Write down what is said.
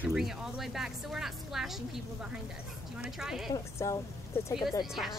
And bring it all the way back so we're not splashing people behind us. Do you want to try it? I think so. To take up their time.